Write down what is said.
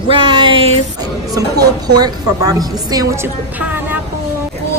Rice, some pulled pork for barbecue sandwiches with pineapple.